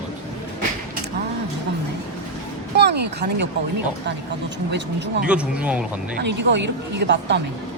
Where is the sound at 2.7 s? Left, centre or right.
Right.